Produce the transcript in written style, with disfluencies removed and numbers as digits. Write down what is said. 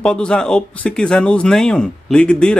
Pode usar, ou se quiser não use nenhum. Ligue direto.